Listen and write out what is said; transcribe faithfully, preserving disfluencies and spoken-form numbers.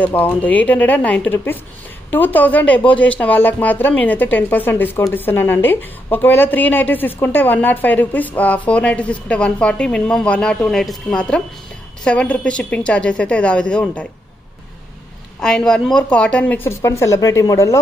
బాగుంది eight hundred and ninety rupees two thousand above చేసిన వాళ్ళకి మాత్రం నేనైతే ten percent discount ఇస్తున్నానండి ఒకవేళ త్రీ నైటీస్ తీసుకుంటే one nought five rupees four nighties తీసుకుంటే one forty minimum one or two నైటీస్కి మాత్రం seven rupees shipping charges అయితే యథావిధిగా ఉంటాయి and one more cotton mixed spun celebrity మోడల్లో.